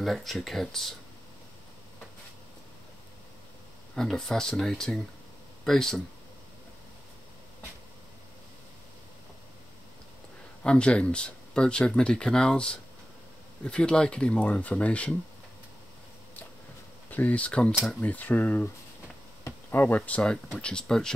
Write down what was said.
Electric heads and a fascinating basin. I'm James, Boatshed Midi Canals. If you'd like any more information, please contact me through our website, which is boatshed.